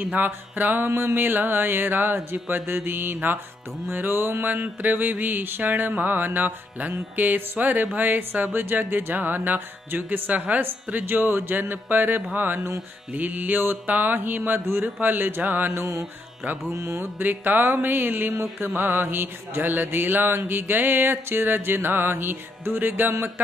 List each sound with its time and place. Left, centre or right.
0.0 s mantra: right
7.2 s speech: right
7.8 s mantra: right
12.5 s music: right
13.1 s mantra: right
15.7 s music: right
16.7 s music: right
17.2 s mantra: right